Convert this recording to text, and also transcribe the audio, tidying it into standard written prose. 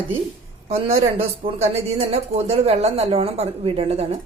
മതി, 1-2 സ്പൂൺ. കാരണം ഇതിൽ നിന്ന് തന്നെ കൂന്തൽ വെള്ളം നല്ലോണം വിടേണ്ടതാണ്.